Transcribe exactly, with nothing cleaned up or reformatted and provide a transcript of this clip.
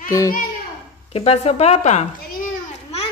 ¿Qué? ¿Qué pasó, papá? Ya viene don Armando.